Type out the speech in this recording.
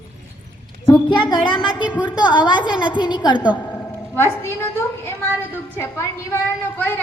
ભૂખ્યા ગળામાંથી પૂરતો અવાજે નથી નીકળતો. વસ્તીનું દુઃખ એ મારું દુઃખ છે, પણ નિવારણનો કોઈ